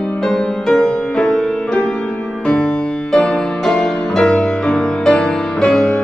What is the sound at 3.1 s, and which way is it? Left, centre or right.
Music, centre.